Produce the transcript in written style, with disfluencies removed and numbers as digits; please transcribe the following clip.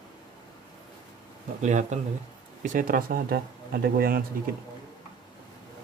Nggak kelihatan tadi. Tapi saya terasa ada goyangan sedikit.